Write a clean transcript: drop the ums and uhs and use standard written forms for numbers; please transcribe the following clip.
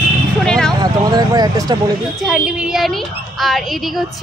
শুনে নাও। হ্যাঁ, তোমাদের একবার অ্যাড্রেসটা বলে দিই। হচ্ছে হান্ডি বিরিয়ানি, আর এইদিকে হচ্ছে।